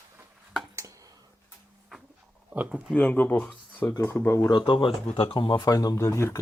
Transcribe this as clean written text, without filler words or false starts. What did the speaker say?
A kupiłem go, bo chcę go chyba uratować, bo taką ma fajną delirkę.